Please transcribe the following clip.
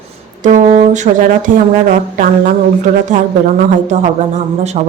তো সোজা রথেই আমরা রথ টানলাম, উল্টো রথে আর বেরোনো হয়তো হবে না, আমরা সবাই।